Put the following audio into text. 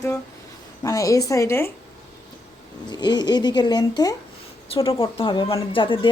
তো মানে এই সাইডে এইদিকে লেন্থে ছোট করতে হবে, মানে যাতে।